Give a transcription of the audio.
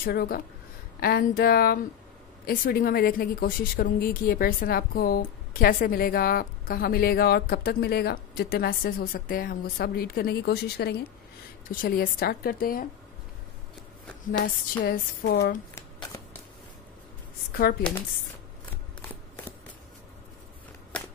होगा। एंड इस रीडिंग में मैं देखने की कोशिश करूंगी कि ये पर्सन आपको कैसे मिलेगा, कहाँ मिलेगा और कब तक मिलेगा। जितने मैसेजेस हो सकते हैं हम वो सब रीड करने की कोशिश करेंगे। तो चलिए स्टार्ट करते हैं। Messages for Scorpions.